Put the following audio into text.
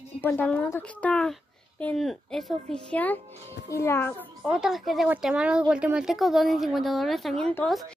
El pantalón aquí está bien, es oficial. Y las otras que es de Guatemala, los guatemaltecos, 2 en $50 también todos.